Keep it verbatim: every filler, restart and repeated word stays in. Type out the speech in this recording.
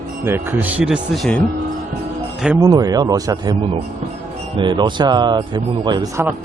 네, 그 시를 쓰신 대문호예요. 러시아 대문호. 네, 러시아 대문호가 여기 살았.